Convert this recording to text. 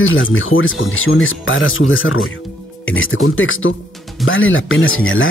Las mejores condiciones para su desarrollo. En este contexto, vale la pena señalar